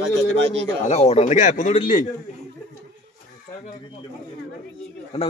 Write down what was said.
അല്ല, ഓടാനുള്ള ഗ്യാപ്പ് ഒന്നും ഇടില്ലേ? കണ്ടോ?